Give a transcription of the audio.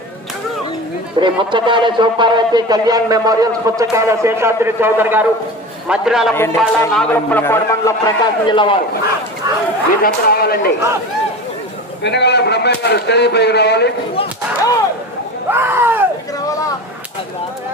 Shri పుచ్చకాయల Shivaparvati Kalyan memorials పుచ్చకాయల Seshadri Chowdary గారు, మద్రాల ముప్పాళ్ళ, నాగులుప్పలపాడు మండలం, ప్రకాశం జిల్లా వారు. మీ దగ్గర రావాలండి. వెనకాల బ్రహ్మయ్య గారు స్టేజీ పైకి రావాలి.